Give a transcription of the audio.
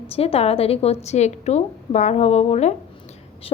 তাড়াতাড়ি করছি একটু বার হবো বলে।